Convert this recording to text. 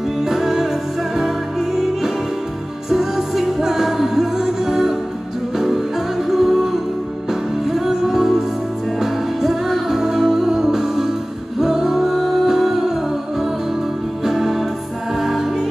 Biar rasa ini tersimpan hanya untuk aku, kamu saja tahu. Oh, biar rasa.